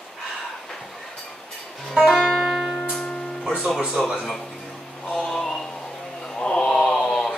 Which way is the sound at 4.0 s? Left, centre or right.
Centre.